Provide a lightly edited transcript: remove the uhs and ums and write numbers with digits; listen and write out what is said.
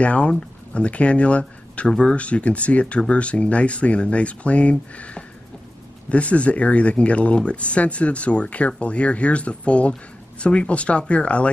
Down on the cannula, traverse. You can see it traversing nicely in a nice plane. This is the area that can get a little bit sensitive, so we're careful here. Here's the fold. Some people stop here. I like